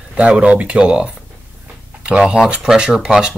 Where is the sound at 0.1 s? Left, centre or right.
Centre.